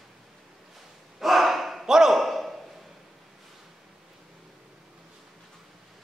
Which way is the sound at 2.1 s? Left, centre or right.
Centre.